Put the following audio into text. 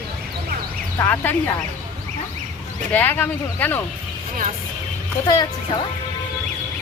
তাড়াতাড়ি আয়। ব্যাগ আমি ধর। কেন আমি আসছি। কোথায় যাচ্ছিস আবার?